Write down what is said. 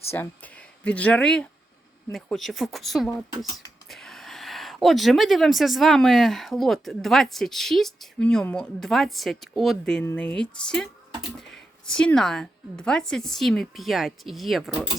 Від жари не хоче фокусуватись. Отже, ми дивимося з вами лот 26, в ньому 20 одиниць. Ціна 27,5 євро.